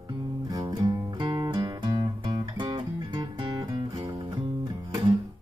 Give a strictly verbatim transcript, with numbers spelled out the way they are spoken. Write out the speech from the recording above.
(no speech)